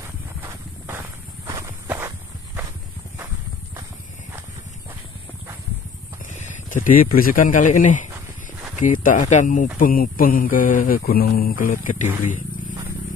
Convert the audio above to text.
Jadi belusukan kali ini kita akan mubeng-mubeng ke Gunung Kelud Kediri.